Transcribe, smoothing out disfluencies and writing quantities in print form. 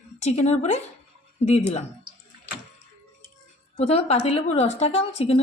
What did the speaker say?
চিকেনের উপরে দিয়ে দিলাম। প্রথমে পাতিলেবুর রসটাকে আমি চিকেনের।